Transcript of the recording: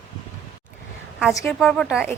আজকের পর্বটা।